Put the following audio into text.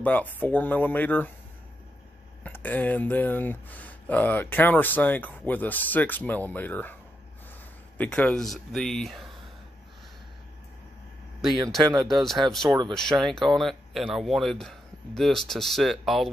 About 4 millimeter, and then countersank with a 6 millimeter, because the antenna does have sort of a shank on it, and I wanted this to sit all the